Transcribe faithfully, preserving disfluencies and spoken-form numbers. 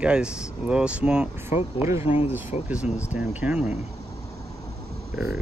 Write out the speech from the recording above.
Guys, a little small focus. What is wrong with this focus in this damn camera? There we